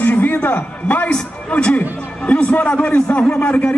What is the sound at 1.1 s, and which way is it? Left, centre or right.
A man's voice, left.